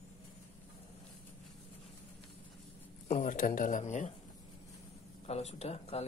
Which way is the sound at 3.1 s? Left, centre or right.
Left.